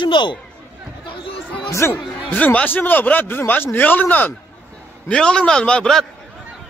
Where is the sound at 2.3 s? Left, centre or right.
Left.